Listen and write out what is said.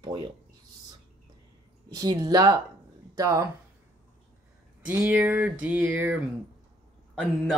Boils. He loved dear, dear.